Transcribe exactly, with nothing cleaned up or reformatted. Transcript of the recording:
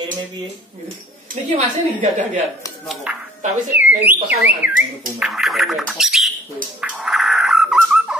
Ini piye? Niki masih niki gadah dia. Napa? Tapi sik ning Pekalongan. Ning Kebumen. Kebumen.